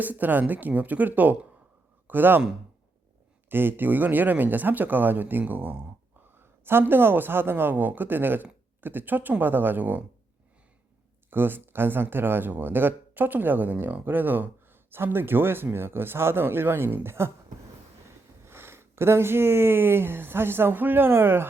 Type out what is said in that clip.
베스트라는 느낌이 없죠. 그리고 또 그 다음 대회 뛰고 이거는 여름에 이제 삼척 가가지고 뛴 거고 3등하고 4등하고 그때 내가 그때 초청 받아가지고 그 간 상태라 가지고 내가 초청자거든요. 그래도 3등 겨우 했습니다. 그 4등 일반인인데 그 당시 사실상 훈련을.